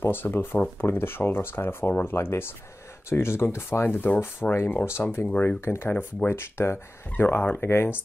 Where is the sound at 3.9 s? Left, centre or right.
Left.